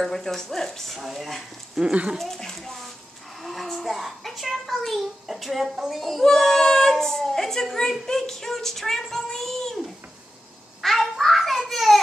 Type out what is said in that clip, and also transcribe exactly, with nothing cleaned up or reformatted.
With those lips. Oh, yeah. What's that? A trampoline. A trampoline. What? Yay. It's a great big huge trampoline. I wanted it.